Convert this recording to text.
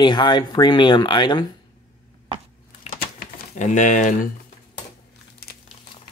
High premium item. And then